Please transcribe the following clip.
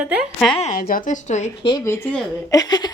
হ্যাঁ যথেষ্ট, এ খেয়ে বেঁচে যাবে।